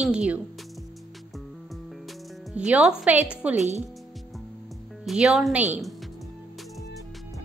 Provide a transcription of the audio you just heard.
You. Your faithfully, your name.